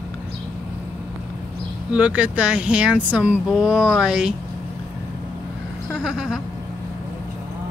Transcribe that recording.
Look at the handsome boy.